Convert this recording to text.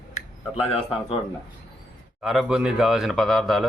ఎట్లా చేస్తాను చూడండి. కారబూందీకి కావాల్సిన పదార్థాలు.